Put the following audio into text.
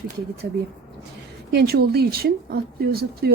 Bir kedi tabii. Genç olduğu için atlıyor, zıplıyor.